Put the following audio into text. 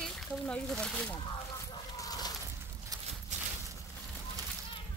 ସବୁ ନଈ ଫୋପାଡ଼ି।